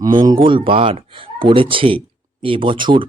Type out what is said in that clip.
মঙ্গলবার পড়েছে এবছর।